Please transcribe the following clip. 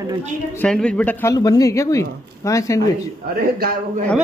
Sandwich बेटा खा लो, बन गई क्या कोई? कहाँ है सैंडविच? अरे गायब हो गए।